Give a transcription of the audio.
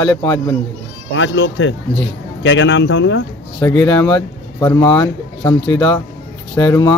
वाले 5 बंदे थे। 5 लोग थे जी। क्या क्या नाम था उनका? सगीर अहमद, फरमान, शमसीदा, शहरुमा।